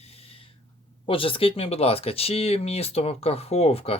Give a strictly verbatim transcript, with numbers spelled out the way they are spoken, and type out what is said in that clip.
Отже, скажіть мені, будь ласка, чи місто Каховка